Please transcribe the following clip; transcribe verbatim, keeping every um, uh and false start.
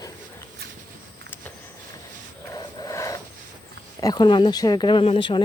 এখন মানুষের, গ্রামের মানুষ অনেক।